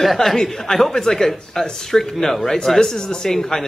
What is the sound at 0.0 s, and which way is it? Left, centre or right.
Speech, centre.